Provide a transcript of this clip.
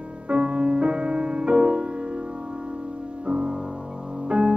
(no speech)